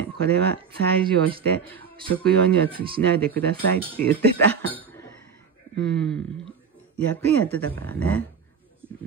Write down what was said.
これは再利用して食用にはしないでくださいって言ってた。うん。役員やってたからね。